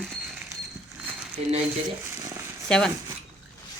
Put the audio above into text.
ఎన్నో ఇంచ్ ఇది? 7.